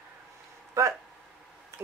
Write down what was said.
But